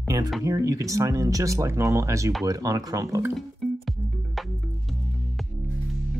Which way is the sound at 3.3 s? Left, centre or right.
Centre.